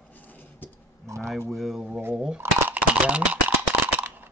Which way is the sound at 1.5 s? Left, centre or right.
Centre.